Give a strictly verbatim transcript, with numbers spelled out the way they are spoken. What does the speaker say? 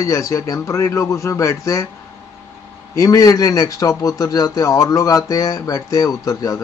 जैसे टेम्पररी लोग उसमें बैठते हैं, immediately next stop उतर जाते हैं, और लोग आते हैं, बैठते हैं, उतर जाते हैं।